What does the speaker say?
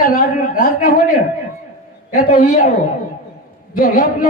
રાજને હો ને એ તો ઈ આવો જો લપ.